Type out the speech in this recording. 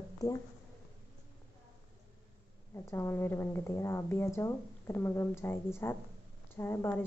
चावल मेरे बनके तैयार, आप भी आ जाओ गर्मा गर्म चाय के साथ। चाय बारिश।